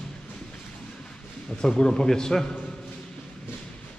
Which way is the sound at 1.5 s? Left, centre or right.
Left.